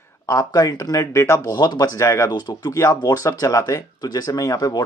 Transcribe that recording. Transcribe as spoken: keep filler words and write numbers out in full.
आपका internet data बहुत बच जाएगा दोस्तों, क्योंकि आप व्हाट्सअप चलाते हैं तो जैसे मैं यहाँ पे।